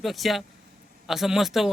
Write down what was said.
पेक्षा असं मस्त.